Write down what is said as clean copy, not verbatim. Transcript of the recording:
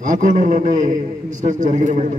ఆ కోణంలోనే ఇన్సిడెంట్ జరిగిన వెంటనే.